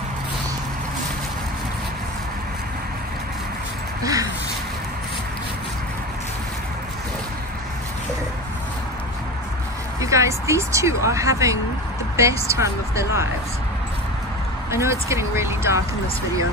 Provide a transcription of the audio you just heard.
You guys, these two are having the best time of their lives. I know it's getting really dark in this video.